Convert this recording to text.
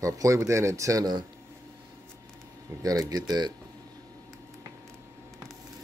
I play with that antenna, we gotta get that.